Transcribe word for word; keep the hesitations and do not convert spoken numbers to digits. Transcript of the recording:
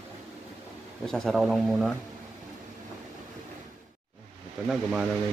So, sasara ko lang muna. Ito na, gumana na.